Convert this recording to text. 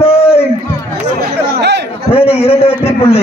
தேனி 2 வெற்றி புள்ளி.